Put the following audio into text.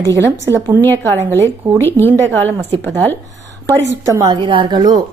நதிகளும் சில புண்ணிய காலங்களில் கூடி நீண்ட காலம் வசிப்பதால் பரிசுத்தமாகிறார்களோ.